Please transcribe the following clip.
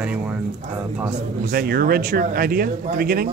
Anyone possible. Was that your red shirt idea at the beginning?